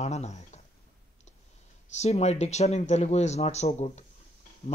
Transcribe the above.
Nayaka. See, my diction in Telugu is not so good.